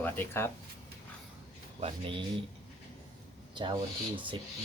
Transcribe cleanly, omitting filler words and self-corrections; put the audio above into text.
วัสดีครับ วันนี้ เช้าวันที่